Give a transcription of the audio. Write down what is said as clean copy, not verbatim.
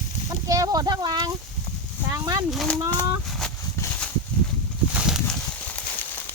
มันแก่โพดทั้งลาง ทางมันหนึ่งหนอ